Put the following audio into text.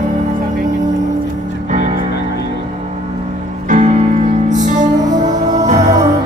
(no speech)